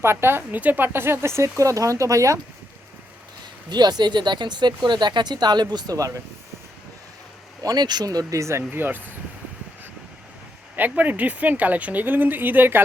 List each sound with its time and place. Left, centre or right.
0.0 s speech: right
3.7 s speech: right
7.6 s speech: right
8.3 s speech: right
10.8 s speech: right